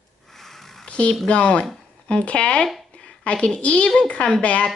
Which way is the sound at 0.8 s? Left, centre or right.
Left.